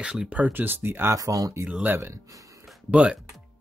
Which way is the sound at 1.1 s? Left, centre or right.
Right.